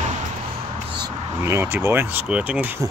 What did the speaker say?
Naughty boy, squirting.